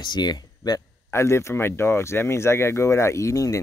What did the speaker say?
Here. But I live for my dogs. That means I gotta go without eating, then.